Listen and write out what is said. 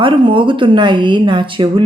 మోగుతున్నాయి నా చెవులు.